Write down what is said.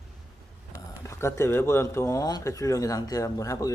바깥에 외부 연통 배출연기 상태 한번 해보겠습니다.